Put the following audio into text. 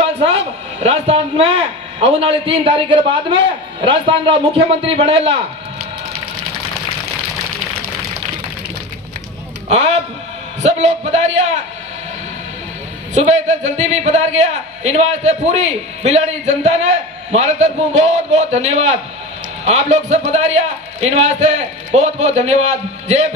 साहब राजस्थान में आने वाली 3 तारीख के बाद में राजस्थान का मुख्यमंत्री बनेला। आप सब लोग पधारिया, सुबह इतने जल्दी भी पधार गया, इन वास्ते पूरी बिलाड़ी जनता ने हमारे तरफ बहुत बहुत धन्यवाद। आप लोग सब पधारिया, इन वास्ते बहुत बहुत धन्यवाद। जय।